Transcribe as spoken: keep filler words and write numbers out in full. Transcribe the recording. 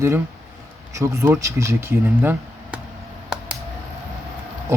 Çok zor çıkacak yerinden.